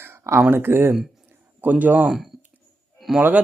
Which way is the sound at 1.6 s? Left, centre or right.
Right.